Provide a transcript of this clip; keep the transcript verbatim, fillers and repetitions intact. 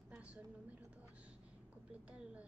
Paso número dos. Completa.